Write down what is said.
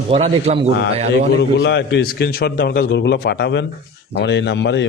ভরা দেখলাম গরু ভাই, এই গরুগুলা একটু স্ক্রিনশট দিয়ে আমার কাছে গরুগুলো পাঠাবেন, আমার এই নাম্বারে।